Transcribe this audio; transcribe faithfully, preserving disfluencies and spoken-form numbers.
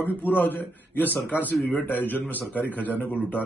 भी पूरा हो जाए। यह सरकार सिर्फ इवेंट आयोजन में सरकारी खजाने को लुटा।